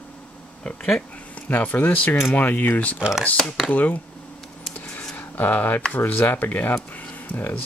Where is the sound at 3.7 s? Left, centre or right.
Left.